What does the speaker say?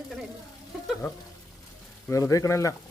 വെറുതെ നിൽക്കണല്ല.